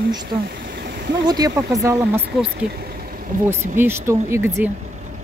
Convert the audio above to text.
Что, ну вот я показала Московский 8. И что, и где?